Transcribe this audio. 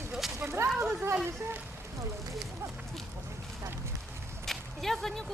Понравилось Галі ще? Молодець. Я за нюку.